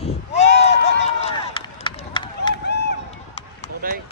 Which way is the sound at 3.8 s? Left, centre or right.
Right.